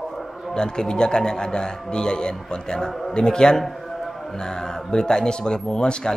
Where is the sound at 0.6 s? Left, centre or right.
Centre.